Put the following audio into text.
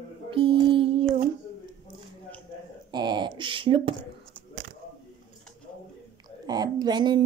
Bio. Schlupp. Brennan.